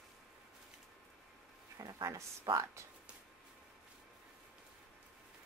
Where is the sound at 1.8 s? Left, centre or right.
Right.